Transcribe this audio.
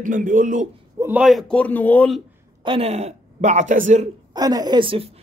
بيقول له والله يا كورنوول أنا بعتذر، أنا اسف.